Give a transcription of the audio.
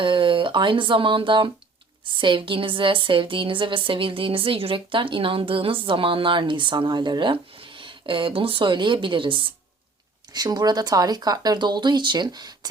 Aynı zamanda sevginize, sevdiğinize ve sevildiğinize yürekten inandığınız zamanlar Nisan ayları. Bunu söyleyebiliriz. Şimdi burada tarih kartları da olduğu için.